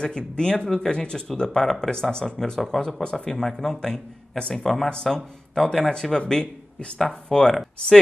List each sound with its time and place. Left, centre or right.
0.0 s speech: centre